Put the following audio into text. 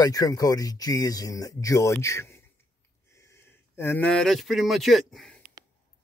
My trim code is G as in George. And that's pretty much it.